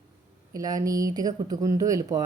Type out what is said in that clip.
ఇలా నీట్గా కుట్టుకుంటూ వెళ్ళిపోవాలి.